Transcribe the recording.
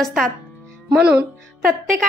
असतात. म्हणून प्रत्येका.